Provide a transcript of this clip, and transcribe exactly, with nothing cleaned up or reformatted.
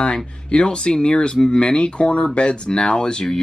You don't see near as many corner beds now as you